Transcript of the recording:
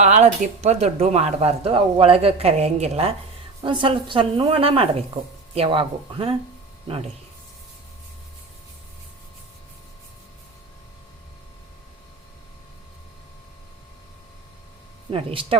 ಭಾಳ ದಿಪ್ಪ ದೊಡ್ಡ ಮಾಡಬಾರ್ದು, ಅವು ಒಳಗೆ ಕರಿಯಂಗಿಲ್ಲ. ಒಂದು ಸ್ವಲ್ಪ ಸಣ್ಣವನ ಮಾಡಬೇಕು ಯಾವಾಗೂ. ಹಾಂ ನೋಡಿ. ನೋಡಿ ಇಷ್ಟ.